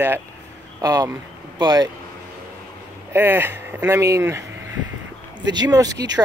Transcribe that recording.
That. And I mean, the Jimo Ski Trail.